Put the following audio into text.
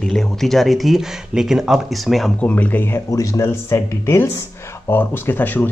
Delay होती जा रही थी, लेकिन अब इसमें हमको मिल गई है original set details और उसके साथ शुरू।